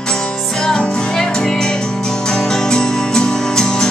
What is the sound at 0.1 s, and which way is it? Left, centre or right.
Music, centre.